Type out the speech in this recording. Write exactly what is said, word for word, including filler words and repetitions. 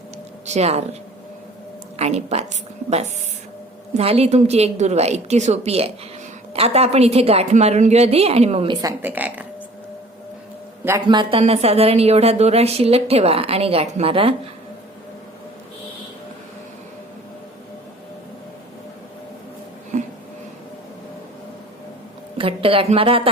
चार आणि पाच. बस, झाली तुमची एक दुर्वा. इतकी सोपी आहे. आता आपण इथे गाठ मारून घेऊ आधी आणि मग मी सांगते काय करायचं. गाठ मारताना साधारण एवढा दोरा शिल्लक ठेवा आणि गाठ मारा. घट्ट गाठ मारा. आता.